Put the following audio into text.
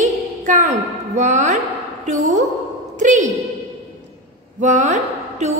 Count 1 2 3. 1 2.